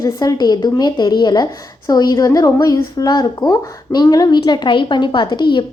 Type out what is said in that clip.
Result எதுவுமே தெரியலை. So இது வந்து ரொம்ப யூஸ்ஃபுல்லாக இருக்கும். நீங்களும் வீட்டில் ட்ரை பண்ணி பார்த்துட்டு.